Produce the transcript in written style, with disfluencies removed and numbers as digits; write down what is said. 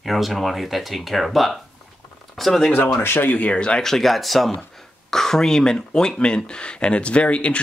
You're always going to want to get that taken care of. But some of the things I want to show you here is I actually got some cream and ointment, and it's very interesting.